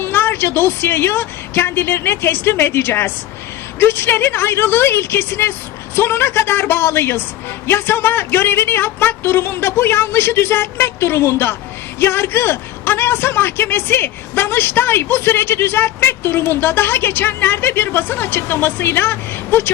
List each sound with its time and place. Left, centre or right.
0.0 s a man's voice: left